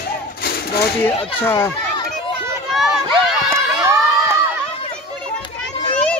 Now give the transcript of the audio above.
बहुत ही अच्छा।